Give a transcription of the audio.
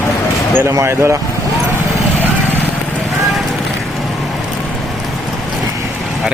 Dahil lang mga idol ah.